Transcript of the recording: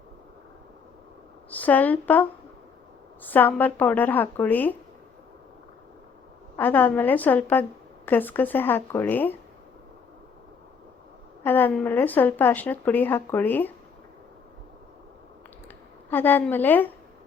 ಸ್ವಲ್ಪ ಸಾಂಬಾರು ಪೌಡರ್ ಹಾಕ್ಕೊಳ್ಳಿ. ಅದಾದಮೇಲೆ ಸ್ವಲ್ಪ ಗಸಗಸೆ ಹಾಕ್ಕೊಳ್ಳಿ. ಅದಾದಮೇಲೆ ಸ್ವಲ್ಪ ಅರ್ಶಿನದ ಪುಡಿ ಹಾಕ್ಕೊಳ್ಳಿ. ಅದಾದಮೇಲೆ.